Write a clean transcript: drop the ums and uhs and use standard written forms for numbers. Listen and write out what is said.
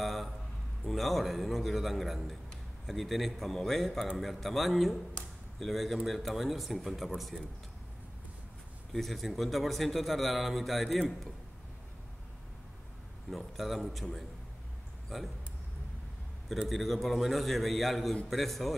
Una hora, yo no quiero tan grande. Aquí tenéis para mover, para cambiar tamaño. Yo le voy a cambiar el tamaño al 50%. Tú dices, el 50% tardará la mitad de tiempo. No, tarda mucho menos, ¿vale? Pero quiero que por lo menos llevéis algo impreso.